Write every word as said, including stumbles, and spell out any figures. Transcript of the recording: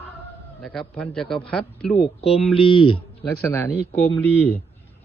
นะครับ พันธุ์จักรพรรดิลูกกลมลี ลักษณะนี้กลมลี